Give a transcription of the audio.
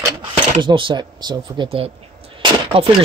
There's no set, so forget that. I'll figure